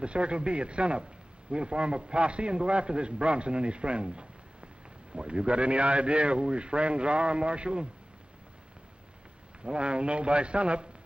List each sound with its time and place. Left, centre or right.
0.0 s a man's voice: right
9.7 s a man's voice: right